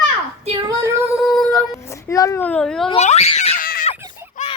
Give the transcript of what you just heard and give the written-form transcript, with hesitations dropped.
롤롤롤롤.